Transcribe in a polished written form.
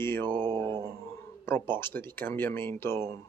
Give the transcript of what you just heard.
O proposte di cambiamento.